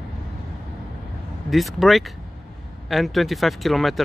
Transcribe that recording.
Disc brake and 25 km